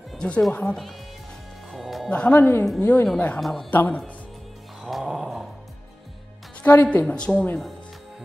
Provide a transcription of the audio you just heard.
女性は花だから。花に匂いのない花はダメなんです。光っていうのは照明なんです。